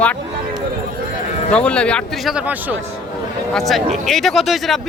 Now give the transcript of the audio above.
Double লাভি 38,500। আচ্ছা, এইটা কত হয়েছে রাব্বি?